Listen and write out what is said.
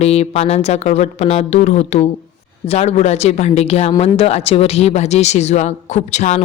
पानांचा कडवटपणा दूर होतो. जाडबुडाचे भांडे घ्या, मंद आचेवर ही भाजी शिजवा, खूप छान.